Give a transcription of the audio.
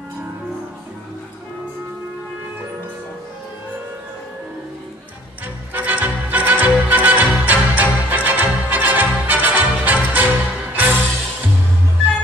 (no speech)